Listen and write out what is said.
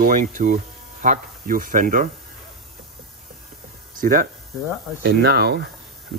Going to hug your fender. See that? Yeah, I see. And now I'm